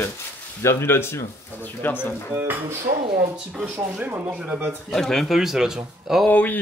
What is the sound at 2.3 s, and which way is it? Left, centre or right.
Speech, right.